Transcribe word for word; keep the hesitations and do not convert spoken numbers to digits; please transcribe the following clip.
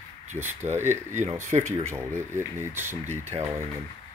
Just, uh, it, you know, it's fifty years old. It, it needs some detailing and